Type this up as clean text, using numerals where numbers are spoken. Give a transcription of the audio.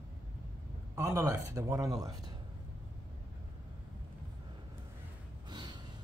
On the left, the one on the left.